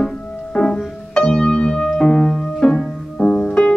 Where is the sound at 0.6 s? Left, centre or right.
Centre.